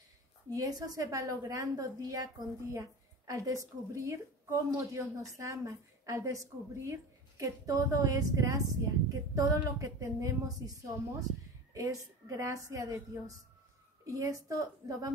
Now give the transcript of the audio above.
Y eso se va logrando día con día, al descubrir cómo Dios nos ama, al descubrir que todo es gracia, que todo lo que tenemos y somos es gracia de Dios. Y esto lo vamos